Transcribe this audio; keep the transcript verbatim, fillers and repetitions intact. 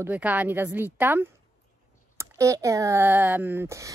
Due cani da slitta e ehm,